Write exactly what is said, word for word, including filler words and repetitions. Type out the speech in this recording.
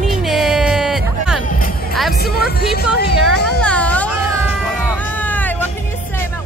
It. I have some more people here. Hello. Hi. What can you say about